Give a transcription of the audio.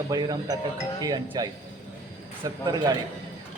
बळीराम तात्या खटके यांच्या आहेत 70 गाळे.